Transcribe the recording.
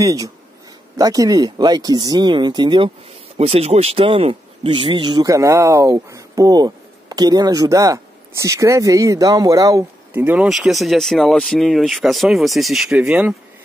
Vídeo, dá aquele likezinho, entendeu? Vocês gostando dos vídeos do canal, pô, querendo ajudar, se inscreve aí, dá uma moral, entendeu? Não esqueça de assinalar o sininho de notificações, você se inscrevendo.